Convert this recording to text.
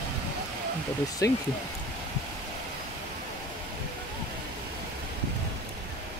But it's sinking.